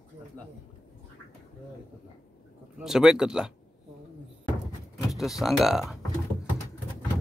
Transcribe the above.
सफेद कतला नुसतं सांगा.